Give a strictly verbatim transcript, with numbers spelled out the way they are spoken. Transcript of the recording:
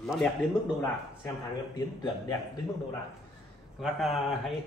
Nó đẹp đến mức độ nào, xem hàng em Tiến tuyển đẹp đến mức độ nào. Các bác hãy.